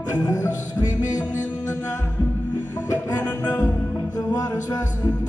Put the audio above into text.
You were screaming in the night, and I know the water's rising.